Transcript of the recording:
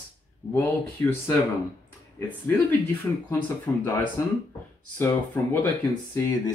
Wahl Q7. It's a little bit different concept from Dyson. So from what I can see,